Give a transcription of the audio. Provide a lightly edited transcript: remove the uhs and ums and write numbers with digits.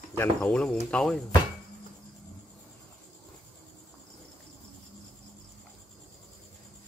Tranh thủ lắm cũng tối.